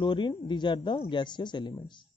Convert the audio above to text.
Chlorine, these are the gaseous elements.